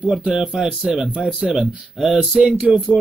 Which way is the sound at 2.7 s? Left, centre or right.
Centre.